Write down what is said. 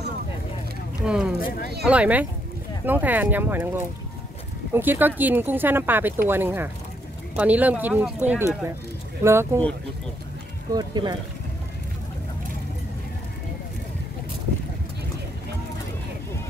อร่อยไหมน้องแทนยำหอยนางรมลุงคิดก็กินกุ้งแช่น้ำปลาไปตัวหนึ่งค่ะ ตอนนี้เริ่มกินกุ้งดิบแล้วเลอกุ้ง Good ใช่ไหม